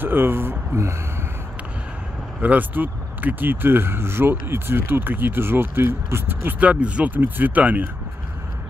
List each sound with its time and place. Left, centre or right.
0.0 s speech: right
2.4 s speech: right